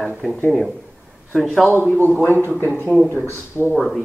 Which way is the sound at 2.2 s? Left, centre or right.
Left.